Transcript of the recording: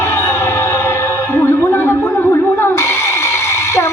ভুলবো না, ভুলবো না।